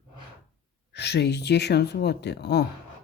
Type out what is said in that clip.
60 zł. O!